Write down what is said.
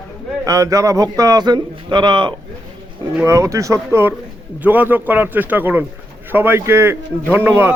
যারা ভোক্তা আছেন তারা অতি সত্বর যোগাযোগ করার চেষ্টা করুন। সবাইকে ধন্যবাদ।